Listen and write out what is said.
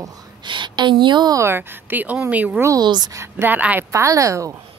And you're the only rules that I follow.